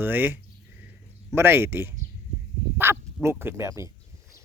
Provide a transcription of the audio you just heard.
ย บ่ได้ติ ปั๊บ ลุกขึ้นแบบนี้